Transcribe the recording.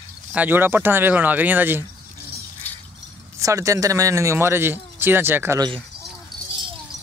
ایہہ جوڑا پٹھاں دا ویکھ لو ناگریاں دا جی۔ 3.5 3 مہینے دی عمر ہے جی۔ چیزاں چیک کر لو جی۔